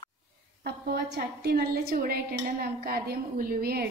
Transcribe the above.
അപ്പോൾ ചട്ടി നല്ല ചൂടായിട്ടുണ്ട്. നമുക്ക് ആദ്യം ഉലുവ.